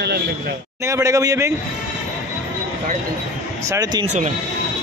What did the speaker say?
कितने का पड़ेगा भैया बैग? 350 में।